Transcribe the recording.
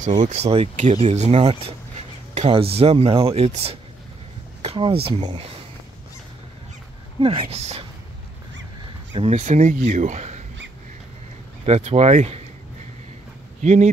So it looks like it is not Cozumel, it's Cozumel. Nice. They're missing a U. That's why you need